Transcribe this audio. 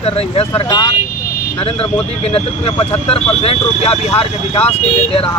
कर रही है। सरकार नरेंद्र मोदी के नेतृत्व में 75% रुपया बिहार के विकास के लिए दे रहा।